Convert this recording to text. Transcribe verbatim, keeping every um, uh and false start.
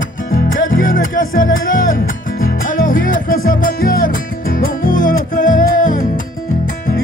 Que tiene que hacer alegrar a los viejos zapatear, los mudos los traladean.